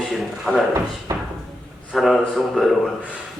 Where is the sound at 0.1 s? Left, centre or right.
Centre.